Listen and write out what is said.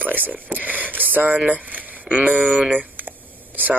Place it. Sun, moon, sun.